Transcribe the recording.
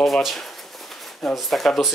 Jest taka dosyć.